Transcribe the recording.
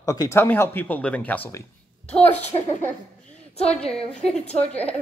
Okay, tell me how people live in Castlevy. Torture. Torture. Torture.